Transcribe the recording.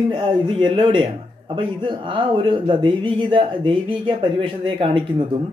ഇത് യെല്ലോയുടെയാണ്. അപ്പോൾ ഇത് ആ ഒരു ദൈവിക പരിവേഷത്തെ കാണിക്കുന്നതും.